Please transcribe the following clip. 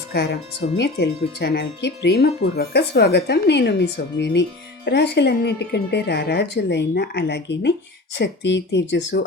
నమస్కారం. సౌమ్య తెలుగు ఛానల్కి ప్రేమపూర్వక స్వాగతం. నేను మీ సౌమ్యని. రాశులన్నిటికంటే రారాజులైన అలాగనే శక్తి, తేజస్సు,